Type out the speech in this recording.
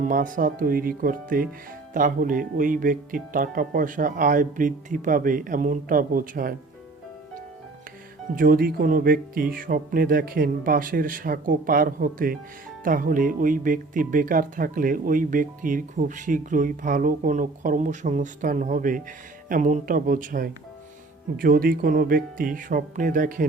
মাচা তৈরি করতে, তাহলে ওই ব্যক্তির টাকা পয়সা আয় বৃদ্ধি পাবে এমনটা বোঝায়। যদি কোনো ব্যক্তি স্বপ্নে দেখেন বাঁশের সাঁকো পার হতে, তাহলে ওই ব্যক্তি বেকার থাকলে ওই ব্যক্তির খুব শীঘ্রই ভালো কোনো কর্মসংস্থান হবে এমনটা বোঝায়। যদি কোনো ব্যক্তি স্বপ্নে দেখেন।